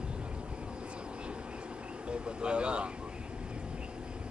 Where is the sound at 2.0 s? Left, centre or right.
Right.